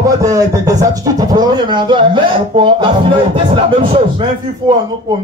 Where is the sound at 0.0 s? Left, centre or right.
Centre.